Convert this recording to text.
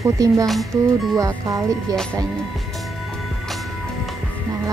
Aku timbang tuh 2 kali biasanya. Nah,